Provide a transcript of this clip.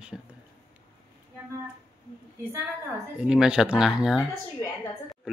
Ini meja tengahnya.